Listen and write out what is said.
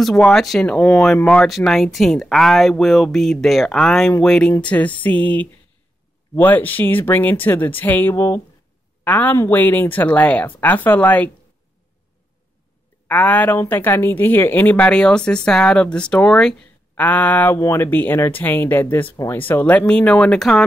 Watching on March 19th, I will be there. I'm waiting to see what she's bringing to the table. I'm waiting to laugh. I feel like I don't think I need to hear anybody else's side of the story. I want to be entertained at this point. So let me know in the comments.